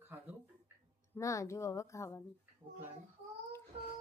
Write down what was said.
ખાધું? ના, હજુ હવે ખાવાનું. ભૂખ લાગી?